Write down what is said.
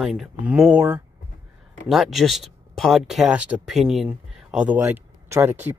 More, not just podcast opinion, although I try to keep